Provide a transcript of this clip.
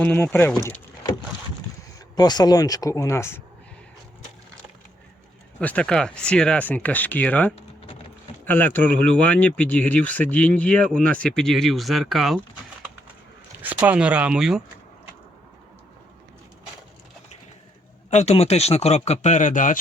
Повному приводі. По салончику у нас ось така сіресенька шкіра. Електрорегулювання, підігрів сидінь є. У нас є підігрів зеркал з панорамою. Автоматична коробка передач.